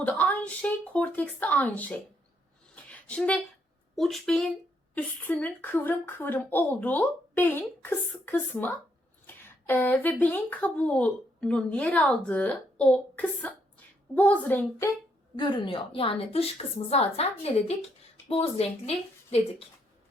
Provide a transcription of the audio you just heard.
Da aynı şey, kortekste aynı şey. Şimdi uç beyin üstünün kıvrım kıvrım olduğu beyin kısmı ve beyin kabuğunun yer aldığı o kısım boz renkte görünüyor. Yani dış kısmı zaten ne dedik? Boz renkli dedik.